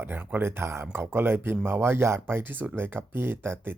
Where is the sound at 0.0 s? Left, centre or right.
Right.